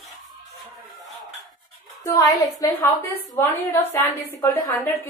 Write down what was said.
So I'll explain how this 1 unit of sand is equal to 100